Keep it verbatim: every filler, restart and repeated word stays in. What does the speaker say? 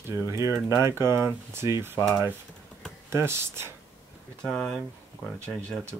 Do here Nikon Z five test time. I'm gonna change that to